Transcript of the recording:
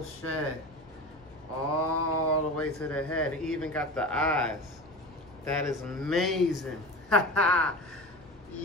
Shed all the way to the head. It even got the eyes. That is amazing.